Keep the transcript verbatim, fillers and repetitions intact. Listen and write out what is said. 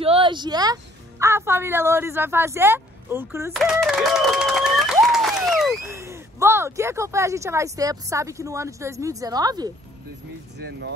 Hoje é a família Loures vai fazer um cruzeiro! Uh! Bom, quem acompanha a gente há mais tempo sabe que no ano de dois mil e dezenove? dois mil e dezenove.